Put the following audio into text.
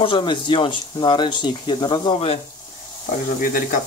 Możemy zdjąć na ręcznik jednorazowy, tak żeby je delikatnie.